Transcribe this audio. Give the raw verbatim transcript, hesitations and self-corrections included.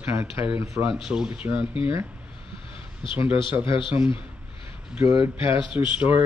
Kind of tight in front, so we'll get you around here. This one does have, have some good pass-through storage.